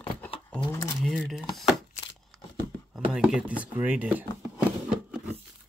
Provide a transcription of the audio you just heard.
Oh, here it is. I might get these graded.